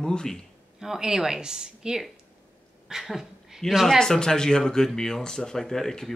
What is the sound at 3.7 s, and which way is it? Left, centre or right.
Speech, centre.